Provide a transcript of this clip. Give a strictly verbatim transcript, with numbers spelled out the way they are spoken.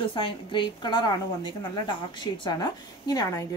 Design grape കളറാണ് വന്നേക്കുന്നത്. നല്ല ഡാർക്ക് ഷെയ്ഡ്സ് ആണ്. ഇങ്ങനെയാണ് അതിന്റെ.